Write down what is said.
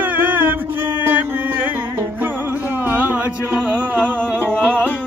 Gibi kıracak.